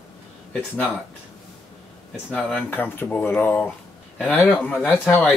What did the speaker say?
It's not. It's not uncomfortable at all. And I don't, that's how I